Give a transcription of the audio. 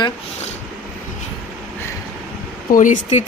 পরিস্থিতি।